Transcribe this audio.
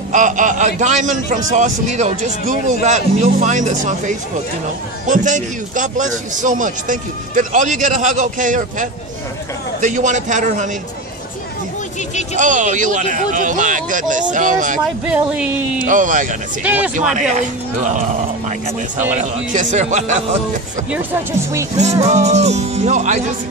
A diamond from Sausalito. Just Google that and you'll find us on Facebook, you know. Well, thank you. God bless you so much. Thank you. Did all you get a hug okay or a pet? Do you want a pet her, honey? Oh, you want to? Oh, my goodness. Oh, there's my Billy. Oh, my goodness. There's my Billy. Oh, my goodness. I want a little kiss her. You're such a sweet girl. You know, I just...